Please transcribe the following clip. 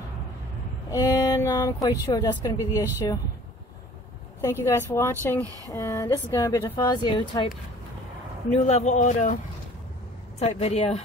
And I'm quite sure that's going to be the issue. Thank you guys for watching, and this is going to be the Fazzio type new level auto type video.